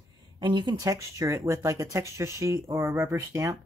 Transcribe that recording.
And you can texture it with like a texture sheet or a rubber stamp.